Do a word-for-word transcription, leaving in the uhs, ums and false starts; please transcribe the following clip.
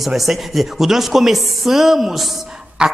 Vai sair. Quando nós começamos a